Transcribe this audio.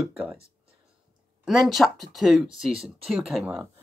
Good guys. And then Chapter 2, Season 2 came around.